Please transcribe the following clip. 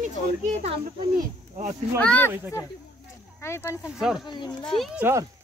छौँ कि हाम्रो पनि। तिम्रो अघि नै भइसक्यो। हामी पनि छौँ। सर। सर।